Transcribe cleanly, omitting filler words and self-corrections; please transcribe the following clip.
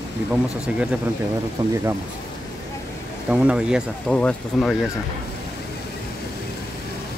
Y vamos a seguir de frente a ver dónde llegamos. Está una belleza, todo esto es una belleza.